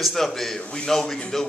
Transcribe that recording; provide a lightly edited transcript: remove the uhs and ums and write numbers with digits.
Stuff that we know we can do.